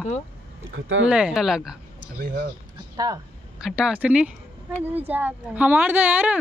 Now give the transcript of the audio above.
तो ले अलग। खट्टा खट्टा हंसनी हमार दा यार।